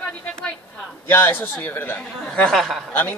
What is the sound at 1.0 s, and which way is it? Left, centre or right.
Speech, left.